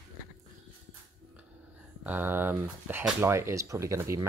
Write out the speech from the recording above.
The headlight is probably going to be